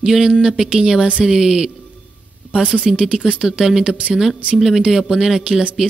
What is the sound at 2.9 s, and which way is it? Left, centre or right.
Speech, right.